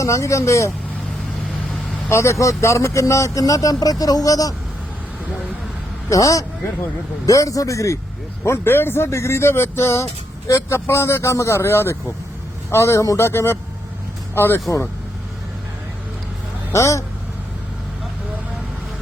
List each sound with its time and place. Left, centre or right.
0.0 s speech: left
2.0 s speech: left
6.1 s speech: left
8.4 s a man's voice: left
16.7 s speech: left